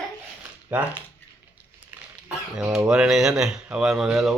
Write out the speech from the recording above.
કા? એમાં વરણી છે ને સવારમાં વહેલો.